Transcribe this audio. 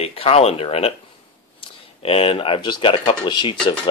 A colander in it, and I've just got a couple of sheets of